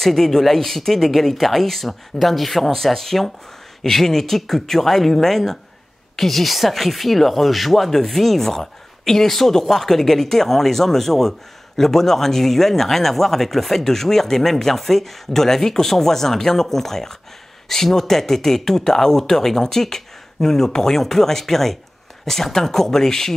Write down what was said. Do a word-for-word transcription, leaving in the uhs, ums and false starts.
De laïcité, d'égalitarisme, d'indifférenciation génétique, culturelle, humaine, qu'ils y sacrifient leur joie de vivre. Il est sot de croire que l'égalité rend les hommes heureux. Le bonheur individuel n'a rien à voir avec le fait de jouir des mêmes bienfaits de la vie que son voisin, bien au contraire. Si nos têtes étaient toutes à hauteur identique, nous ne pourrions plus respirer. Certains courbent l'échine.